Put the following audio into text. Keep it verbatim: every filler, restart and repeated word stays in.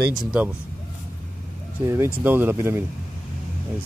veinte centavos. Sí, veinte centavos de la pirámide. Ahí está.